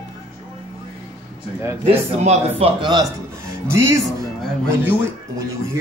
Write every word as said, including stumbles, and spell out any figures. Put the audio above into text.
This is a motherfucking hustler. These, when you when you hear.